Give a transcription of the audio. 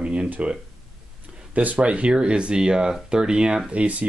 Into it. This right here is the 30 amp AC